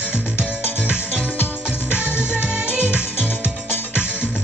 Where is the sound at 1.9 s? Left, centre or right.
Left.